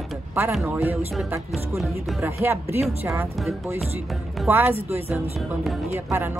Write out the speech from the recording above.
Paranoia, o espetáculo escolhido para reabrir o teatro depois de quase 2 anos de pandemia. Paranoia.